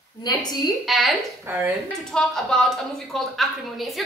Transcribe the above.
Nettie and Karen to talk about a movie called Acrimony. If you